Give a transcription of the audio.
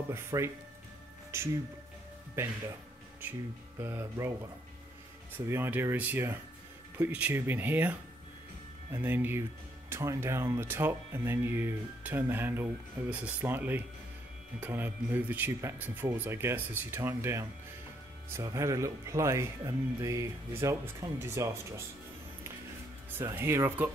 Harbor Freight tube bender, tube roller. So the idea is you put your tube in here and then you tighten down on the top and then you turn the handle ever so slightly and kind of move the tube backs and forwards, I guess, as you tighten down. So I've had a little play and the result was kind of disastrous. So here I've got